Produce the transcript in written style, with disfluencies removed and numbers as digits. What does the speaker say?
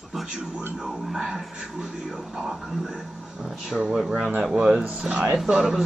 But you were no match for the apocalypse. Not sure what round that was. I thought it was.